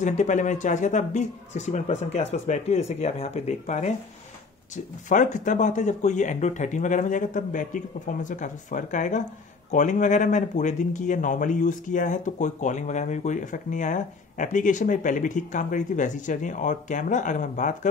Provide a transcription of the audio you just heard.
घंटे पहले मैंने चार्ज किया था, अब भी 61% के आसपास बैटरी है, जैसे कि आप यहाँ पे देख पा रहे हैं। फ़र्क तब आता है जब कोई ये एंड्रॉइड 13 वगैरह में जाएगा, तब बैटरी के परफॉर्मेंस में काफ़ी फ़र्क आएगा। कॉलिंग वगैरह मैंने पूरे दिन की है, नॉर्मली यूज़ किया है, तो कोई कॉलिंग वगैरह में भी कोई इफेक्ट नहीं आया। एप्लीकेशन मेरी पहले भी ठीक काम करी थी, वैसी चल रही है। और कैमरा अगर मैं बात करूँ।